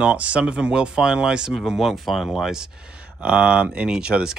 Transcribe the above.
Not. Some of them will finalize, some of them won't finalize in each other's